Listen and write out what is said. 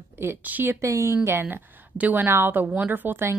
It chipping and doing all the wonderful things.